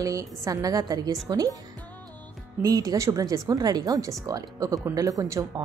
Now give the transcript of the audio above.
సన్నగా తరిగేసుకొని నీట్గా శుభ్రం చేసుకొని రెడీగా ఉంచేసుకోవాలి. ఒక కుండలో కొంచెం